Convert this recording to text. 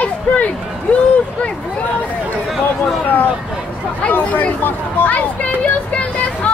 Scream, you scream, we all scream. I scream, you scream, let's